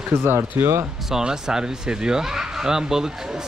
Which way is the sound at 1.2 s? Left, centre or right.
Right.